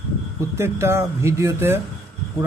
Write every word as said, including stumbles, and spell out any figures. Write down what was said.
প্রত্যেকটা ভিডিওতে।